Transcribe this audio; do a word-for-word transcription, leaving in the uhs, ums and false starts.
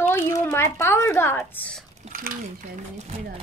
Show you my power guards. इसमें नहीं, शायद मैंने इसमें डाल।